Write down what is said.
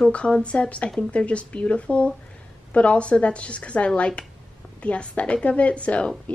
Concepts. I think they're just beautiful, but also that's just because I like the aesthetic of it, so.